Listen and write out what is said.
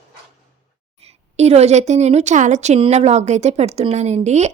ఈరోజైతే నేను చాలా చిన్న వ్లాగ్ అయితే పెడుతున్నానండి.